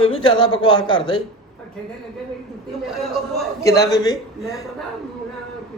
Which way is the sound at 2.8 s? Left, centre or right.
Centre.